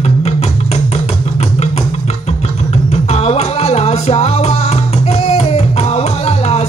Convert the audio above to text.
Àwa la làṣà wa, àwa la làṣà.